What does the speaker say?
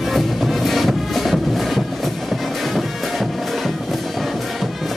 (no speech)